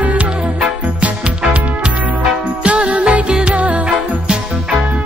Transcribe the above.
Gonna make it up.